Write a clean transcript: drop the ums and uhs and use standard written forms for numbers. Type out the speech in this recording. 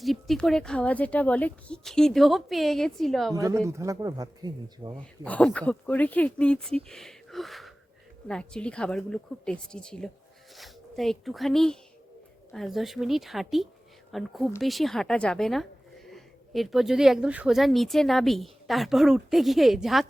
তৃপ্তি করে খাওয়া যেটা বলে, কি খিদেও পেয়ে গেছিল আমাদের। দুজনে দুথালা করে ভাত খেয়ে নিয়েছি বাবা, কি অবস্থা। গপ গপ করে খেয়ে নিয়েছি। উফ, না অ্যাকচুয়ালি খাবারগুলো খুব টেস্টি ছিল। তাই একটুখানি 5-10 মিনিট হাঁটি, কারণ খুব বেশি হাঁটা যাবে না। এরপর যদি একদম সোজা নিচে নামি, তারপর উঠতে গিয়ে যা